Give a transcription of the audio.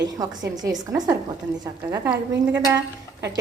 ఒక చెంచా వేసుకున్నా సరిపోతుంది. చక్కగా కాగిపోయింది కదా.